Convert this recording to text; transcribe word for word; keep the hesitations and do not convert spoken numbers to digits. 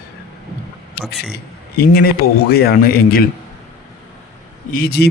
പക്ഷേ ഇങ്ങനെ പോവുകയാണ് എങ്കിൽ ഈ.